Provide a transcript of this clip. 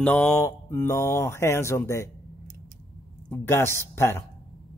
No hands on the gas pedal.